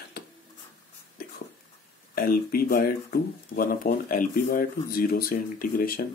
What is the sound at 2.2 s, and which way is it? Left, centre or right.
Speech, left.